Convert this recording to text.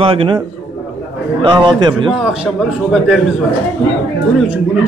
Cuma günü kahvaltı yapacağız. Cuma akşamları sohbetlerimiz var. Bunun için bunu